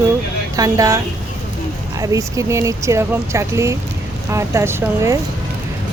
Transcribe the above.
ঠান্ডা আর বিস্কিট নিয়ে নিচ্ছি এরকম চাকলি, আর তার সঙ্গে।